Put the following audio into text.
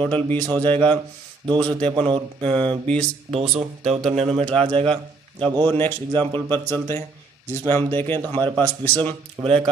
Total 20 हो जाएगा, 253 और 20 273 नैनोमीटर आ जाएगा। अब और नेक्स्ट एग्जांपल पर चलते हैं, जिसमें हम देखें तो हमारे पास विषम वलयाकार।